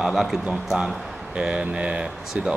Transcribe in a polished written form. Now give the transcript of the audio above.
Aad arki doontaan sida.